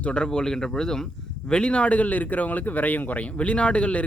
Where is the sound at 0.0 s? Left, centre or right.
Left.